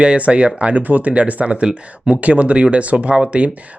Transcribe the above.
VIS Iyer അനുഭവത്തിന്റെ അടിസ്ഥാനത്തിൽ മുഖ്യമന്ത്രിയുടെ സ്വഭാവത്തെയും